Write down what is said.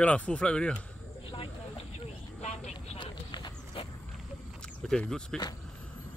Okay lah, full flight already. Flight mode 3, landing flaps. Okay, good speed.